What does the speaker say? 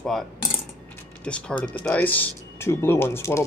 Spot. Discarded the dice. Two blue ones. What'll